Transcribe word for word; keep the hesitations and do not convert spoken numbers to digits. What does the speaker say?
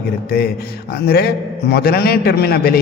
ಆಗಿರುತ್ತೆ. ಅಂದರೆ ಮೊದಲನೇ ಟರ್ಮಿನ ಬೆಲೆ.